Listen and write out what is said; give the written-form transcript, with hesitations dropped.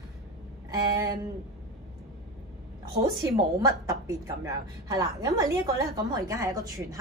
好似冇乜特別咁樣，係啦。咁啊呢一個咧，咁我而家係一個全黑。